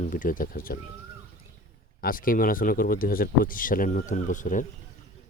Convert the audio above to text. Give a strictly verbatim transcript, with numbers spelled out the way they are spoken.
Video দেখার জন্য। আজকে আমি আলোচনা করব দুই হাজার পঁচিশ সালের নতুন বছরের।